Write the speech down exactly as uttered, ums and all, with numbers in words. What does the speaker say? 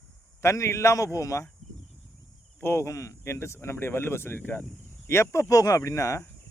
தண்ணீர் இல்லாமல் போகுமா? போகும் என்று நம்முடைய வள்ளுவர் சொல்லியிருக்கிறார். எப்போ போகும் அப்படின்னா,